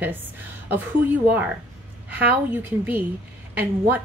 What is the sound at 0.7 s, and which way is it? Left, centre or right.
A woman's voice, centre.